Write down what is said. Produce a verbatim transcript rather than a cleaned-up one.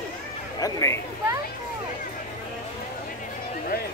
And me.